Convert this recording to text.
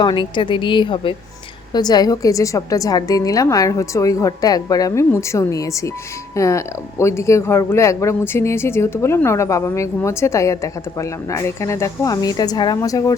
অনেকটা দেরিই হবে। তো যাই হোক, এই যে সবটা ঝাড় দিয়ে নিলাম। আর হচ্ছে ওই ঘরটা একবার আমি মুছেও নিয়েছি, ওই দিকের ঘরগুলো একবারে মুছে নিয়েছি। যেহেতু বললাম না ওরা বাবা মেয়ে ঘুমোচ্ছে, তাই আর দেখাতে পারলাম না। আর এখানে দেখো আমি এটা ঝাড়া মোছা করছি।